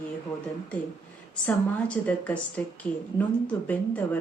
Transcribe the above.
ಹೋದಂತೆ ಸಮಾಜದ ಕಷ್ಟಕ್ಕೆ ನೊಂದು ಬೆಂದವರ.